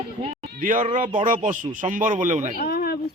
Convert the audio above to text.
ডিয়রর বড় পশু সম্বর বলে ওনাকে। হ্যাঁ।